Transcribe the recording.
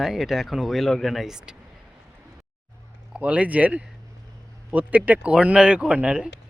এটা এখন well organised. কলেজের প্রত্যেকটা কর্নারে কর্নারে।